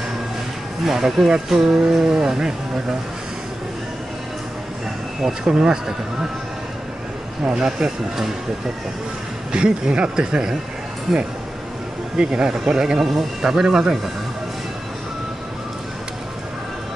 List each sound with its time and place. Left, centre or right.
0.8 s speech: centre
5.2 s speech: centre
7.5 s speech: centre
9.5 s speech: right
12.2 s speech: right
13.0 s speech: centre